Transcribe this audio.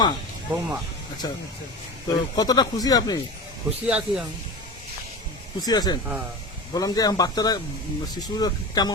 বৌমা। আচ্ছা, তো কতটা খুশি আপনি? খুশি আছি আমি। খুশি আছেন? হ্যাঁ। বললাম যে এখন বাচ্চারা, শিশুরা কেমন?